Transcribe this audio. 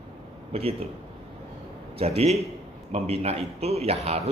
Begitu. Jadi membina itu ya harus.